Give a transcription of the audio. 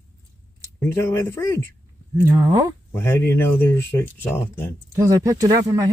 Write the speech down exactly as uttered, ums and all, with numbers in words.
What are you talking about the fridge? No. Well, how do you know they're soft then? Because I picked it up in my